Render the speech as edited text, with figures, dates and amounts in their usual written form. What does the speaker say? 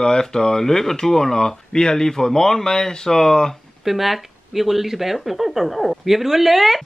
Efter løbeturen, og vi har lige fået morgenmad, så. Bemærk, vi ruller lige tilbage. Vi har været ude at løbe.